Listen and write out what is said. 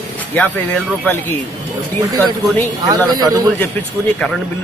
50,000 రూపాయలకి వడ్డీలు కట్టుకుని, పిల్లల చదువులు చెప్పించుకుని, కరెంటు బిల్లు.